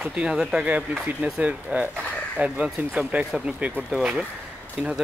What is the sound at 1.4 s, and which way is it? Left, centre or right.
Speech, right.